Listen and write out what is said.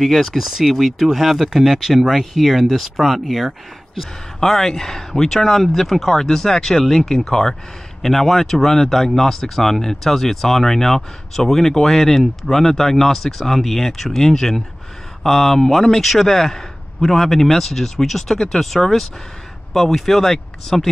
You guys can see we do have the connection right here in this front here. All right, we turn on a different car. This is actually a Lincoln car, and I wanted to run a diagnostics on, and it tells you it's on right now. So we're gonna go ahead and run a diagnostics on the actual engine. Want to make sure that we don't have any messages. We just took it to service, but we feel like something.